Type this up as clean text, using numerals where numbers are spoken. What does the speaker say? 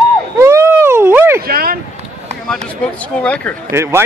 Woo! John, I think I might just broke the school record. It might.